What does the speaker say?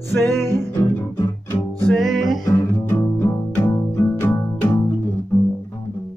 Sé, sé.